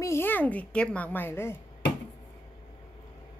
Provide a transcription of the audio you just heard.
มีแฮงสิเก็บหมากไม้เลย